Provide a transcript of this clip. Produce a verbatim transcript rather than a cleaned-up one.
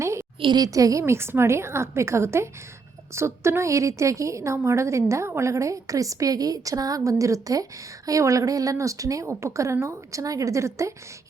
ಈ ರೀತಿಯಾಗಿ ಮಿಕ್ಸ್ ಮಾಡಿ ಹಾಕಬೇಕಾಗುತ್ತೆ. ಸುತ್ತಲೂ ಈ ರೀತಿಯಾಗಿ ನಾವು ಮಾಡೋದ್ರಿಂದ ಒಳಗಡೆ ಕ್ರಿಸ್ಪಿಯಾಗಿ ಚೆನ್ನಾಗಿ ಬಂದಿರುತ್ತೆ. ಹಾಗೆ ಒಳಗಡೆ ಎಲ್ಲನೂ ಅಷ್ಟೇ ಉಪ್ಪು ಖಾರನೂ ಚೆನ್ನಾಗಿ ಹಿಡ್ದಿರುತ್ತೆ.